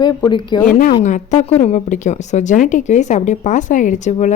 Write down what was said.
பிடிக்கும். ஏன்னா அவங்க அத்தாக்கும் ரொம்ப பிடிக்கும். So genetic wise அப்படியே பாஸ் ஆகிடுச்சு போல்.